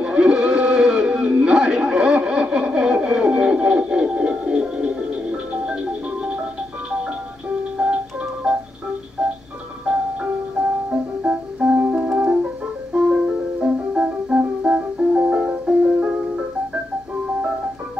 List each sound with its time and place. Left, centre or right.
0.0 s a sound: centre
7.7 s music: right
8.5 s music: centre
10.9 s music: right
11.9 s keyboard: right
12.9 s music: centre